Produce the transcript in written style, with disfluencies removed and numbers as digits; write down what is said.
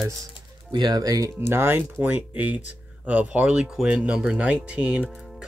We have a 9.8 of Harley Quinn number 19.